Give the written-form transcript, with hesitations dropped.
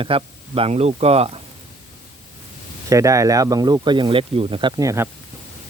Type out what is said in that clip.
นะครับ บางลูกก็ ใช้ได้แล้วบางลูกก็ยังเล็กอยู่นะครับเนี่ยครับ